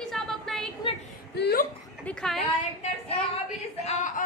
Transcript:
साहब अपना एक मिनट लुक दिखाएं। डायरेक्टर साहब।